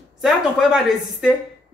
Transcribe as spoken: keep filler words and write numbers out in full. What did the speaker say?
C'est là ton foyer va résister.